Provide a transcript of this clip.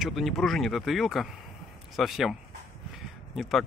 Что-то не пружинит эта вилка совсем. Не так.